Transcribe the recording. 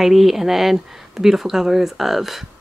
And then the beautiful covers of